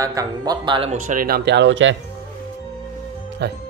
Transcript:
Cần Bosch 301 series 5 thì alo cho em. Đây.